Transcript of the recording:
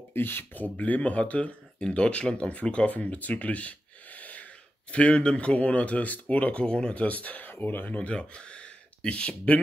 Ich Probleme hatte in Deutschland am Flughafen bezüglich fehlendem Corona-Test oder Corona-Test oder hin und her. Ich bin